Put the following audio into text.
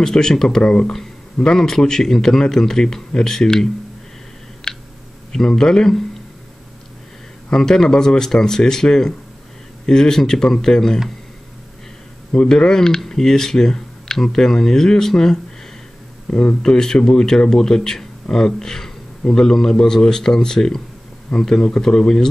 Источник поправок. В данном случае Internet NTRIP RCV. Жмем далее. Антенна базовой станции. Если известен тип антенны, выбираем. Если антенна неизвестная, то есть вы будете работать от удаленной базовой станции, антенну которой вы не